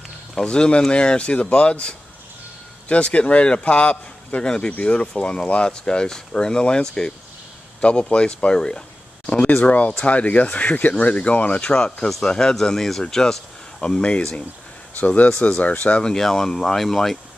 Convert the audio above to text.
I'll zoom in there and see the buds. Just getting ready to pop. They're going to be beautiful on the lots, guys, or in the landscape. Double play spirea. Well, these are all tied together. You're getting ready to go on a truck because the heads on these are just amazing. So this is our 7-gallon Limelight.